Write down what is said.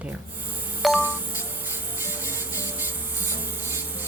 돼요.